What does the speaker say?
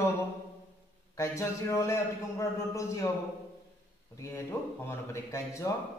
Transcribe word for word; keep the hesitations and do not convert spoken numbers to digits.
হ'ব। কাৰ্য জিৰ' হ'লে অতিক্ৰম কৰা দূৰত্বও জিৰ' হ'ব। গতিকে সেইটো সমানুপাতিক। কাৰ্য।